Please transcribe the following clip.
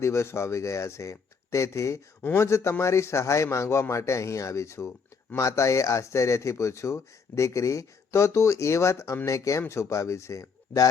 દિવસો આવી ગયા છે. તેથી હું જ તમારી સહાય માંગવા માટે અહીં આવી છું. માતાએ આશ્ચર્યથી પૂછ્યું, દીકરી, તો તું એ વાત અમને કેમ છુપાવી છે?